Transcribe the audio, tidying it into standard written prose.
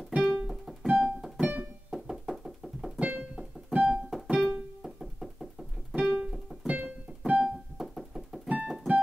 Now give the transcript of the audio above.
(no speech)